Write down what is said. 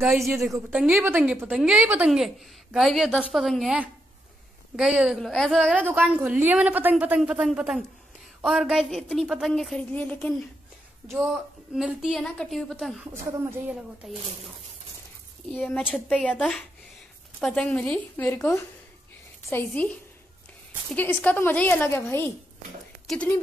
Guys ये देखो पतंगे ही पतंगे, पतंगे ही पतंगे। गाइस ये 10 पतंगे हैं। गाइस ये देख लो, ऐसा लग रहा है दुकान खोल ली है मैंने, पतंग पतंग पतंग पतंग। और गाइस इतनी पतंगे खरीद ली है, लेकिन जो मिलती है ना कटी हुई पतंग, उसका तो मज़ा ही अलग होता है। ये देख लो, ये मैं छत पे गया था, पतंग मिली मेरे को सही सी, लेकिन इसका तो मज़ा ही अलग है भाई। कितनी।